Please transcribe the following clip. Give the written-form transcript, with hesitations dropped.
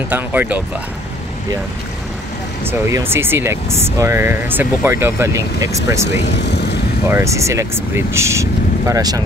Papuntang Cordova. Yan. So, yung CCLEX or Cebu Cordova Link Expressway or CCLEX Bridge, para siyang